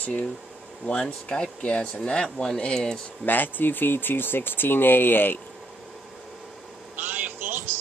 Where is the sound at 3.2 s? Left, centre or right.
Left.